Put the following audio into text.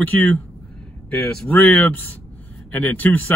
Barbecue is ribs and then two sides.